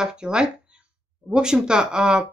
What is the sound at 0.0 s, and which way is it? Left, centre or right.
Speech, centre.